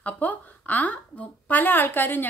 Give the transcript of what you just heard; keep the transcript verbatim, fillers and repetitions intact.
അപ്പോൾ ആ പല ആൾക്കാരും.